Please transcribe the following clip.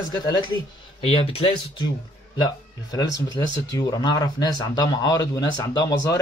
جت قالت لي هي بتلاقي الطيور. لا، الفلالس ما بتلاقيش الطيور. أنا اعرف ناس عندها معارض وناس عندها مزارع.